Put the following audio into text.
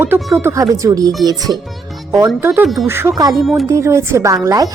ওতপ্রোতভাবে জড়িয়ে গিয়েছে। অন্তত 200 কালী মন্দির রয়েছে বাংলায়।